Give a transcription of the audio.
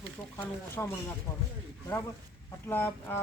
ચોખાનું ઓસામણ નાખવાનું, બરાબર? આટલા આ.